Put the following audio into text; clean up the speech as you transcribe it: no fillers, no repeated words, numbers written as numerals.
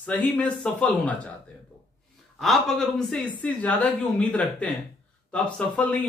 सही में सफल होना चाहते हैं तो आप अगर उनसे इससे ज्यादा की उम्मीद रखते हैं तो आप सफल नहीं।